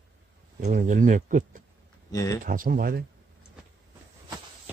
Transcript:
여기는 열매 끝. 예. 다 손봐야 돼.